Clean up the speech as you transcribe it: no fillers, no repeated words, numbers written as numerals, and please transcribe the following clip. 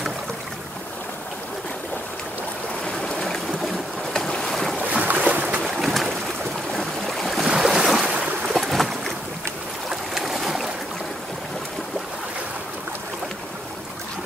(no speech)